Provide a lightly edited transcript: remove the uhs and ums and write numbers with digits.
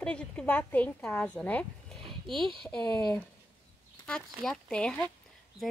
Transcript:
Acredito que vai ter em casa, né? E aqui a terra.